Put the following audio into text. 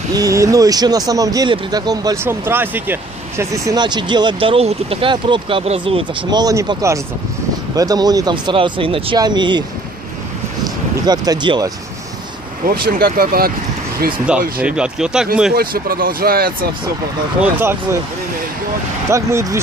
И, ну, еще на самом деле при таком большом трафике, сейчас если начать делать дорогу, тут такая пробка образуется, что мало не покажется. Поэтому они там стараются и ночами, и как-то делать. В общем, как-то так. Жизнь Да, Польши. Ребятки, вот так мы Жизнь Польши продолжается, все продолжается. Вот так мы. Время идет. Так мы и движемся.